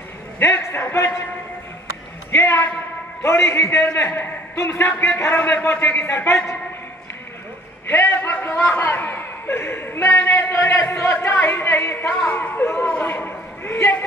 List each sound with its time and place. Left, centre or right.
0.4 s a man's voice: left
3.2 s a man's voice: left
7.8 s a man's voice: left
8.1 s a man's voice: left
10.5 s a man's voice: left
11.2 s a man's voice: left
13.0 s a man's voice: left